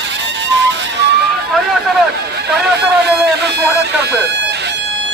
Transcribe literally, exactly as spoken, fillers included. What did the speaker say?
કડિયા સમાજ, કડિયા સમાજ હવે એમનું સ્વાગત કરશે.